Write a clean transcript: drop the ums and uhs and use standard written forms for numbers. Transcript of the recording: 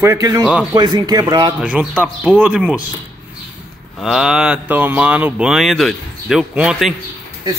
Foi aquele um coisinho quebrado. A junta tá podre, moço. Ah, tomar no banho, hein, doido. Deu conta, hein?